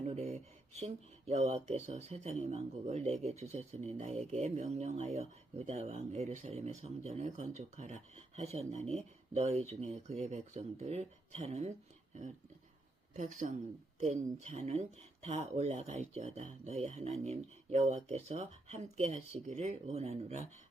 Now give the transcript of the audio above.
하늘의 신 여호와께서 세상의 만국을 내게 주셨으니 나에게 명령하여 유다 왕 예루살렘의 성전을 건축하라 하셨나니 너희 중에 그의 백성들 자는 백성 된 자는 다 올라갈지어다. 너희 하나님 여호와께서 함께 하시기를 원하노라.